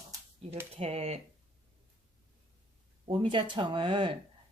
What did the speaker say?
이렇게 오미자청을